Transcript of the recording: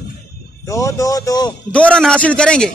2 2 2 2 run हासिल करेंगे।